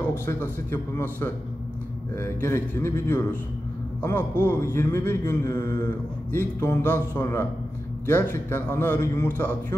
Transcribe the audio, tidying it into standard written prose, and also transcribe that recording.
Oksalit asit yapılması gerektiğini biliyoruz. Ama bu 21 gün ilk dondan sonra gerçekten ana arı yumurta atıyor.